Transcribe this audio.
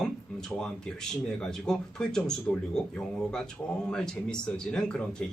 저와 함께 열심히 해가지고 토익 점수도 올리고 영어가 정말 재밌어지는 그런 계기.